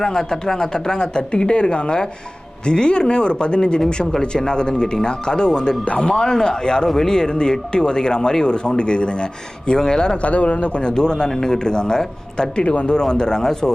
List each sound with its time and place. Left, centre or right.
0.0 s a man's voice: centre
10.2 s a man's voice: left
11.3 s speech: centre
12.6 s speech: left
12.9 s speech: left